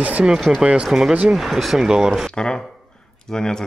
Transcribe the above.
10-минутная поездка в магазин и 7 долларов. Пора заняться.